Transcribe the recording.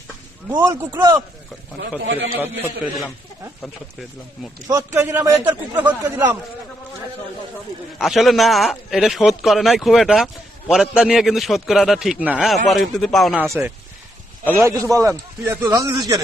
গোল কুকরো। শোধ করে দিলাম, শোধ করে দিলাম মুরগি। শোধ করে দিলাম, এই তোর কুকরো শোধ করে দিলাম। আসলে না, এটা শোধ করে নাই খুব, এটা পরেরটা নিয়ে কিন্তু শোধ করাটা ঠিক না। হ্যাঁ, পরে কিন্তু পাওনা আছে। রাজু ভাই কিছু বলেন। তুই এত ঝাল দিছিস কেন?